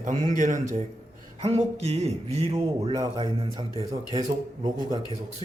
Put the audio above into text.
박문계는 이제 항목기 위로 올라가 있는 상태에서 계속 로그가 계속